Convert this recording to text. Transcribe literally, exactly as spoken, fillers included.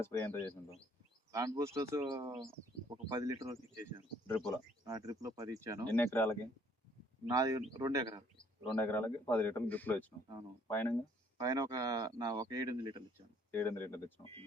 Spray ఎంత చేసింటావు? Plant boosters ఒక పది లీటర్ వరకు ఇచ్చేసాను. డ్రిప్పులో? ఆ డ్రిప్ లో పది ఇచ్చాను. ఎన్ని ఎకరాలకి? నాది రెండు ఎకరాలకి. రెండు ఎకరాలకి పది లీటర్లు డ్రిప్లో ఇచ్చినాం. అవును. పైన? పైన ఒక నా ఒక ఏడు ఎనిమిది లీటర్లు ఇచ్చాను. ఏడు ఎనిమిది లీటర్లు ఇచ్చినాం.